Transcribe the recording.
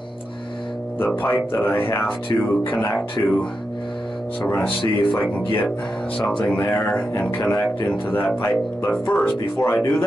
The pipe that I have to connect to. So we're going to see if I can get something there and connect into that pipe. But first, before I do